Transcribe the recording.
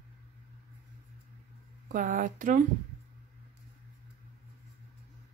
4.